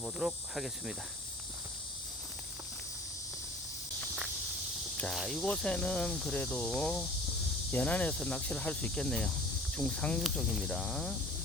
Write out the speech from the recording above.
보도록 하겠습니다. 자, 이곳에는 그래도 연안에서 낚시를 할 수 있겠네요. 중상류 쪽입니다.